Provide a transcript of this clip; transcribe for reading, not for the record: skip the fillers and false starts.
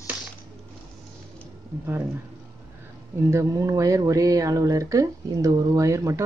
பாருங்கள், இந்த 3 ஒயர் ஒரே அளவில் இருக்குது, இந்த ஒரு ஒயர் மட்டும்.